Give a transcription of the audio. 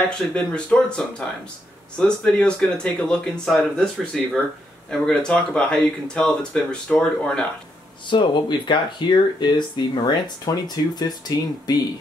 Actually been restored sometimes. So this video is going to take a look inside of this receiver, and we're going to talk about how you can tell if it's been restored or not. So what we've got here is the Marantz 2215B.